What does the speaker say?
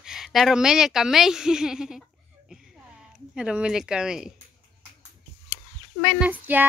La Romelia Camey. La Romelia Camey. Buenas, ya.